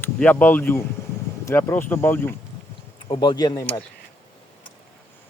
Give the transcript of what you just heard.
Я балдю. Я просто балдю. Обалденний мед.